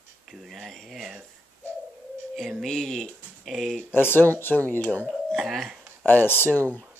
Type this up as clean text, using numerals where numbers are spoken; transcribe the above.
Do not have immediate. Assume you don't. Huh? I assume.